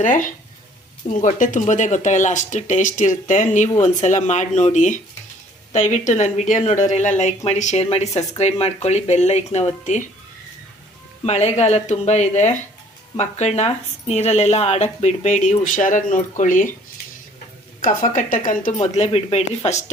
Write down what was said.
ನಿಮ್ಗೆ ಹೊಟ್ಟೆ ತುಂಬೋದೇ ಗೊತ್ತಾಗಲ್ಲ, ಅಷ್ಟು ಟೇಸ್ಟ್ ಇರುತ್ತೆ. ನೀವು ಒಂದು ಸಲ ಮಾಡಿ ನೋಡಿ. ದಯವಿಟ್ಟು ನನ್ನ ವಿಡಿಯೋ ನೋಡೋರೆಲ್ಲ ಲೈಕ್ ಮಾಡಿ, ಶೇರ್ ಮಾಡಿ, ಸಬ್ಸ್ಕ್ರೈಬ್ ಮಾಡ್ಕೊಳ್ಳಿ, ಬೆಲ್ ಐಕನ್ನ ಒತ್ತಿ. ಮಳೆಗಾಲ ತುಂಬ ಇದೆ, ಮಕ್ಕಳನ್ನ ನೀರಲ್ಲೆಲ್ಲ ಆಡೋಕ್ಕೆ ಬಿಡಬೇಡಿ, ಹುಷಾರಾಗಿ ನೋಡ್ಕೊಳ್ಳಿ. ಕಫ ಕಟ್ಟಕ್ಕಂತೂ ಮೊದಲೇ ಬಿಡಬೇಡ್ರಿ ಫಸ್ಟ್.